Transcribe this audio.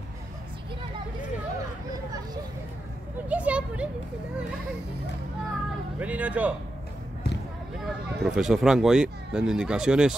Vení, Nacho. Profesor Franco ahí, dando indicaciones.